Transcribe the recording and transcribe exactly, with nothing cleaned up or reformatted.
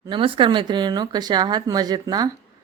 नमस्कार मैत्रिणींनो, कशा आहात? मजेत ना?